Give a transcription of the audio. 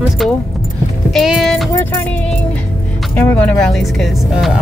School, and we're turning and we're going to Rally's because I